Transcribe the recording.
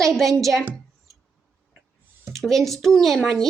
Tutaj będzie, więc tu nie ma nic.